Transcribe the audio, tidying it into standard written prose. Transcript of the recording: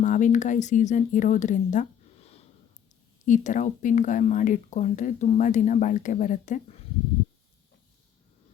ಮಾವಿನಕಾಯಿ ಸೀಸನ್ ಇರೋದರಿಂದ ಈ ಥರ ಉಪ್ಪಿನಕಾಯಿ ಮಾಡಿಟ್ಕೊಂಡ್ರೆ ತುಂಬ ದಿನ ಬಾಳಿಕೆ ಬರುತ್ತೆ.